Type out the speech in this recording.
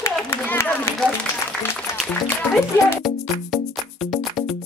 This year.